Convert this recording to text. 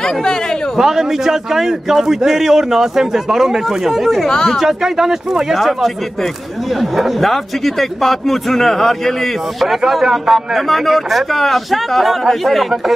Վաղը միջազգային կապույտների օրն է, ասեմ ձեզ, պարոն Մելքոնյան։ Միջազգային դա նշվում է, ես չեմ ասում։ Չգիտեք։ Լավ չգիտեք պատմությունը, հարգելիս։ Բրիգադի անդամներ, Նման օր չկա ամսի 16-ին։